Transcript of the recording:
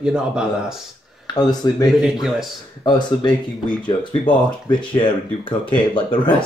You're not a badass. Honestly, You're ridiculous. Honestly, making wee jokes. Be more mature and do cocaine like the rest.